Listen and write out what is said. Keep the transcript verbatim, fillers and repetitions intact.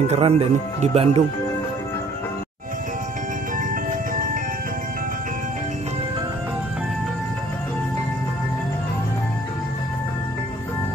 Keren deh nih di Bandung.